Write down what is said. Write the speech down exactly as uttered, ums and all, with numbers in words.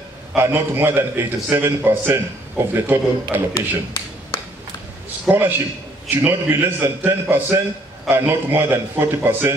And not more than eighty-seven percent of the total allocation. Scholarship should not be less than ten percent and not more than forty percent.